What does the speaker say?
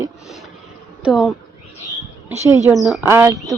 তো সেই জন্য। আর।